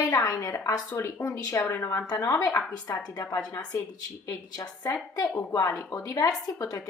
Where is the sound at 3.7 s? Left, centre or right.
Left.